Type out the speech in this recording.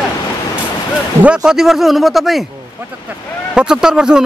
बुवा कति वर्ष हुनुभयो तपाईँ? 75 वर्ष हुनु।